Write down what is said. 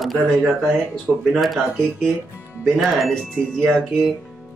अंदर रह जाता है। इसको बिना टाँके के, बिना एनेस्थीसिया के।